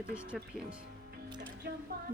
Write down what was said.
25.